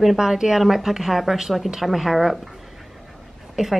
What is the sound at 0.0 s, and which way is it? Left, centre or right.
A woman's voice, centre.